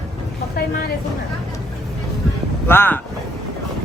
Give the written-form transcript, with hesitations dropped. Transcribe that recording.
บอกใส่มาเลยสุดน่ะ ล่า.